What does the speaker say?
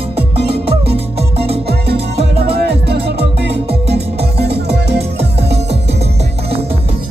Baila maestra San Roldín.